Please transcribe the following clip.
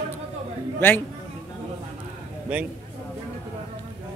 Beng. Beng.